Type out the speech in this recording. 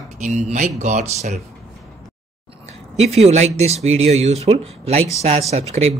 In my God self. If you like this video useful, like, share, subscribe.